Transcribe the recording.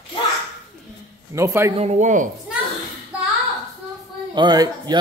No fighting on the wall. Stop. All right.